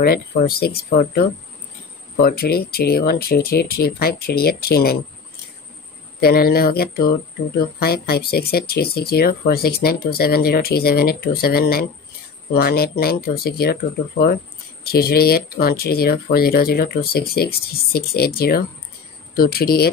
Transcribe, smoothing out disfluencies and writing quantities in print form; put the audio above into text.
8 46 42 43 31 33 35 38 39। Panel में हो गया 2 2 2 5 5 6 8 3 6 0 4 6 9 2 7 0 3 7 8 2 7 9 1 8 9 2 6 0 2 2 4 3 3 8 1 3 0 4 0 0 2 6 6 6 8 0 2 3 8।